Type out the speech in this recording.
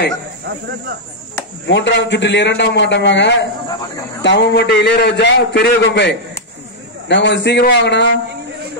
மூன்றாம் சுற்றில் இரண்டாம் ஆட்டமாக தமிழ்மட்டை இளையராஜா பெரிய கொம்பை. நாங்க கொஞ்சம் சீக்கிரம் வாங்கணும்.